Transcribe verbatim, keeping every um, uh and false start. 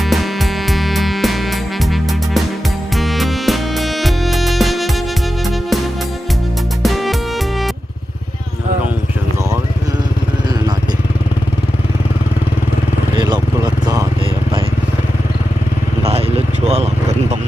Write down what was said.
Rong sườn gió nào chị để lộc là cho đểไปlại lướt chúa là cân đông.